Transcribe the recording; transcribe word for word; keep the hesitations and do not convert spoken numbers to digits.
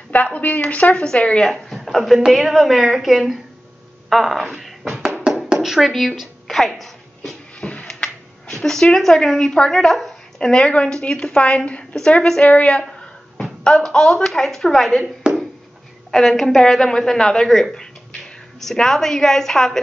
That will be your surface area of the Native American um, tribute kite. The students are going to be partnered up, and they are going to need to find the surface area of all the kites provided and then compare them with another group. So now that you guys have an